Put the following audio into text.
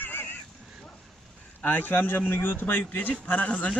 Akif amca bunu YouTube'a yükleyecek, para kazanacak.